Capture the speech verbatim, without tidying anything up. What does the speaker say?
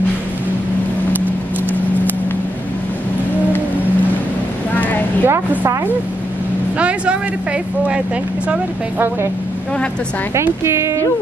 Bye. Do I have to sign it? No, it's already paid for, I think. It's already paid for. Okay. You don't have to sign. Thank you.